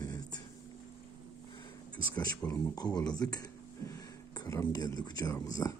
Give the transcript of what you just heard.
Evet. Kıskaç balımı kovaladık. Karam geldi kucağımıza.